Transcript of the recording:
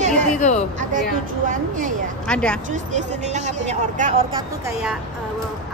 Gitu. Ada tujuannya ya. Ada. Choose destination. Kita nggak punya Orca. Orca tuh kayak.